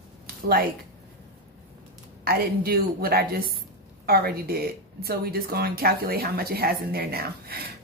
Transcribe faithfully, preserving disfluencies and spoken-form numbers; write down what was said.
Like, I didn't do what I just already did. So we just go and calculate how much it has in there now.